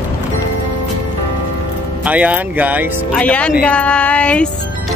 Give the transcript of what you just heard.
Ayan guys. Uwi na Ayan kami. Guys.